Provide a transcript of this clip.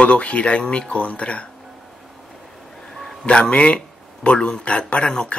Todo gira en mi contra. Dame voluntad para no